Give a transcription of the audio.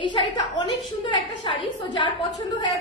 এই শাড়িটা অনেক সুন্দর একটা শাড়ি, সো যার পছন্দ হয়ে।